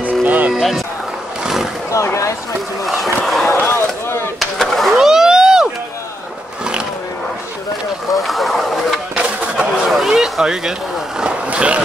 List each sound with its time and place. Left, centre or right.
0.0 s music: right
0.5 s speech: centre
1.4 s roaring cats: centre
2.8 s speech: centre
3.4 s chop: left
4.4 s vehicle: centre
8.1 s a sound: centre
11.1 s vehicle: centre